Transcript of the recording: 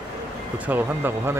도착을 한다고 하네요.